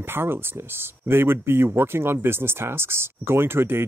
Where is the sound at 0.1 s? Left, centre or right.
Right.